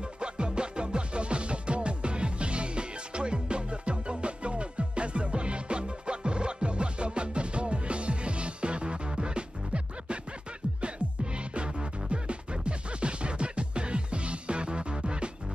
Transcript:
Rock the, rock the, rock the microphone. Yeah, straight from the top of a dome. As I rock, rock, rock, rock the, rock the microphone.